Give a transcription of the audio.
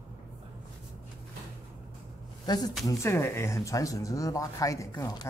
但是你这个也很传神，只是拉开一点更好看。